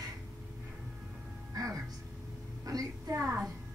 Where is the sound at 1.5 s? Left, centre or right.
Right.